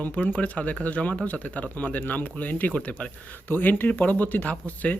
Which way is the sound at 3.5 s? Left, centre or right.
Left.